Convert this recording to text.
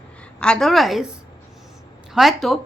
Otherwise হয়তো।